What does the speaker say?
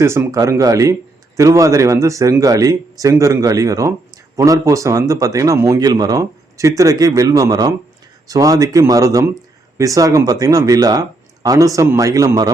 கருங்காலி, திருவாதிரை வந்து செங்காலி செங்கருங்காலி வரும். புனர்பூசம் வந்து பார்த்திங்கன்னா மூங்கில் மரம், சித்திரைக்கு வெல்வ மரம், சுவாதிக்கு மருதம், விசாகம் பார்த்திங்கன்னா விழா, அனுசம் மகிழ மரம்.